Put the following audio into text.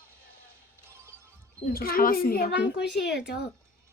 저 잡았습니다. 세번 컷이에요, 저.